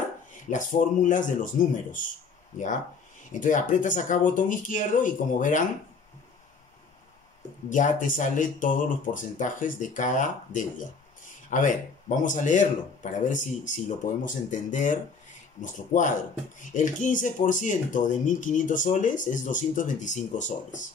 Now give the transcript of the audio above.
Las fórmulas de los números, ¿ya? Entonces aprietas acá botón izquierdo y como verán, ya te sale todos los porcentajes de cada deuda. A ver, vamos a leerlo para ver si lo podemos entender nuestro cuadro. El 15% de 1.500 soles es 225 soles.